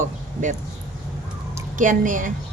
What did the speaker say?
แบบแก่นแหน่